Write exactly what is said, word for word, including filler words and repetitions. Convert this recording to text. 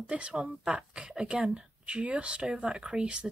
This one back again, just over that crease, the